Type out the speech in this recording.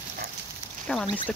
Come on, Mr.